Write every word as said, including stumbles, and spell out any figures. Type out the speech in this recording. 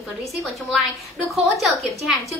Free ship ở trong live, được hỗ trợ kiểm tra hàng trước.